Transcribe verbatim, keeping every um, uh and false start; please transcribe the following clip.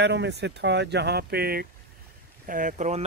शहरों में से था जहाँ पे कोरोना।